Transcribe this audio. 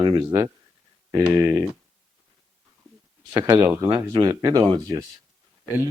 Sakarya halkına hizmet etmeye devam edeceğiz. 50.